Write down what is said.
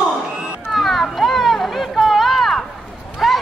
Publikoa!